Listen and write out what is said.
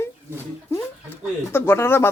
তো ঘটনাটা।